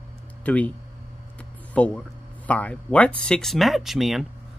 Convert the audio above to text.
3, 4, 5. What? 6 match, man.